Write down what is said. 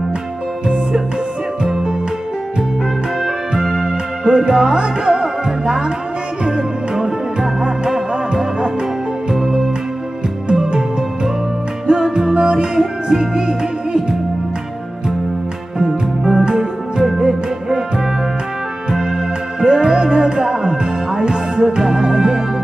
쑥쑥 울어도 남들은 몰라. 눈물인지 눈물인지 그 누가 알 수가 있나.